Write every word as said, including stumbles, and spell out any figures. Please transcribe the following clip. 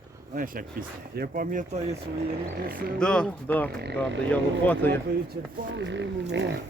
Знаєш, як пісня? Я пам'ятаю своє рідне село. Да, да, да, де я лопатою. Лопатою черпав глину.